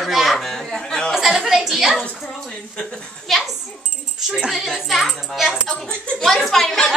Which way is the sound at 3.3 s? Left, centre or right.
Centre.